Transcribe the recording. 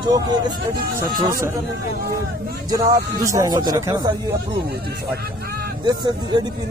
जो कि इस एडीपी शामिल करने के लिए जनाब दूसरे एंगल पे रखें। सर, ये अप्रूव हुई थी sir. This is the ADP।